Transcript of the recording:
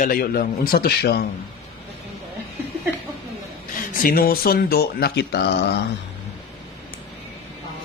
Layo lang. Unsa to siya? Sinusundo na kita.